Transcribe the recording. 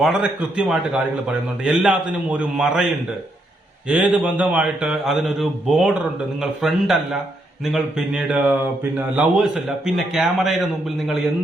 വളരെ കൃത്യമായിട്ട് കാര്യങ്ങൾ പറയുന്നുണ്ട്. എല്ലാത്തിനും ഒരു മറയുണ്ട്. ഏത് ബന്ധമായിട്ട് അതിനൊരു ബോർഡർ ഉണ്ട്. നിങ്ങൾ ഫ്രണ്ട് അല്ല, നിങ്ങൾ പിന്നീട് പിന്നെ ലവേഴ്സ് അല്ല. പിന്നെ ക്യാമറയുടെ മുമ്പിൽ നിങ്ങൾ.